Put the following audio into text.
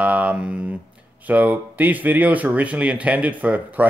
So these videos were originally intended for